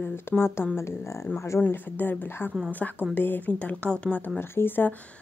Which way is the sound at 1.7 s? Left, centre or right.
Left.